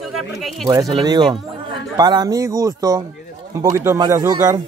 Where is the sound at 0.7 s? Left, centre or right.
Centre.